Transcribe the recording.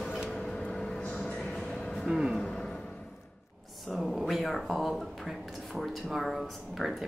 So we are all prepped for tomorrow's birthday.